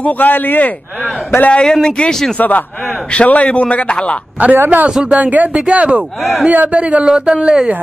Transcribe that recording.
Ugu qaaliye balaayo ninkii shinsada shallay buu naga dhaxlaa. Aryaadhaha Suldaan Geedi Gaabow miyaa beriga loo dan leeyahay?